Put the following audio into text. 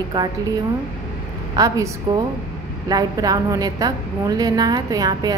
काट ली हूँ। अब इसको लाइट ब्राउन होने तक भून लेना है। तो यहाँ पे।